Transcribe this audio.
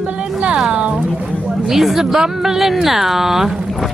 Bumbling now. We's a bumbling now.